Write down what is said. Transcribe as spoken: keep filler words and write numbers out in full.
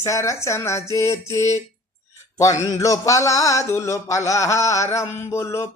సరసన చేర్చి పండ్లు ఫలాదులు పలహారంబులు.